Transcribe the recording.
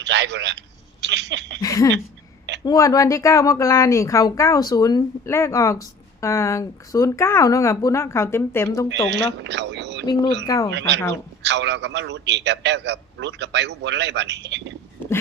สายพุ่นล่ะ งวดวันที่9มกรานี่ เขา90เลขออก09เนาะค่ะปูเนาะเขาเต็มเต็มๆตรงๆเนาะ มันเข้าอยู่ วิ่งรูดเก้าค่ะ มันหลุดเข้าเราก็มาหลุดอีกกับแต่กับหลุดกับไปอุบลเลยบัดนี้